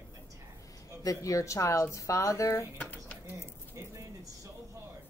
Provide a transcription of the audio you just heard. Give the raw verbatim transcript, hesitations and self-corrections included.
That your child's father.